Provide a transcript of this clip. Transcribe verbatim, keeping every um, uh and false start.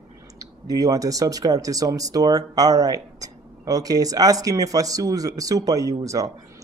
Do you want to subscribe to some store? All right. Okay, it's asking me for super user.